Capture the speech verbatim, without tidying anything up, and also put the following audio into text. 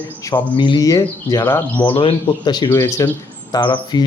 সব মিলিয়ে যারা মনোনয়ন প্রত্যাশী রয়েছেন তারা।